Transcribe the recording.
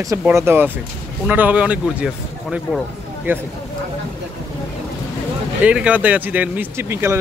Border দেওয়া আছে, ওনাটা হবে অনেক গর্জিয়াস, অনেক বড়, ঠিক আছে। এই কালার দেখাচ্ছি, দেখেন মিষ্টি পিঙ্ক কালারের।